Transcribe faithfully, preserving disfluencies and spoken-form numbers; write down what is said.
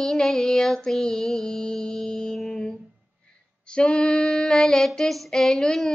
اليقين. ثم لتسألن.